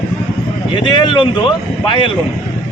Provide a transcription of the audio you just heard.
ಎದೆಯಲ್ಲೊಂದು, ಬಾಯಲ್ಲೊಂದು.